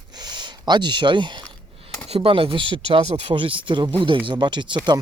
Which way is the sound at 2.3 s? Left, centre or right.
Right.